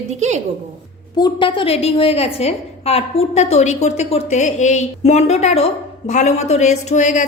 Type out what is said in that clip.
দিকে এগোবো। পুরটা তো রেডি হয়ে গেছে, আর পুরটা তৈরি করতে করতে এই মণ্ডটারও ভালো মতো রেস্ট হয়ে গেছে।